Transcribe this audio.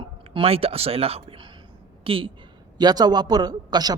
माहीत असायला हवे की याचा वापर कशा.